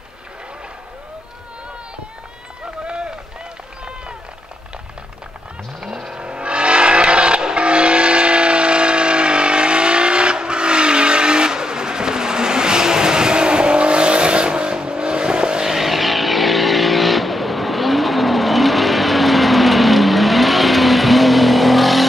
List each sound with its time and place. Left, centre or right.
5.8 s vehicle: centre
6.1 s vehicle: right
15.6 s vehicle: centre